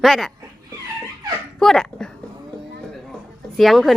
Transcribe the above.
เฮ้ยอะ พูดอะ เสียงเพิ่น